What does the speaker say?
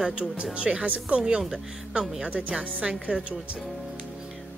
珠子，所以它是共用的。那我们要再加3颗珠子。